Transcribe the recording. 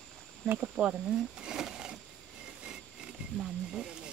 Nai ka por nang. Man bu.